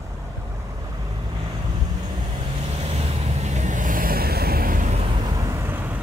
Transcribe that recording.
(no speech)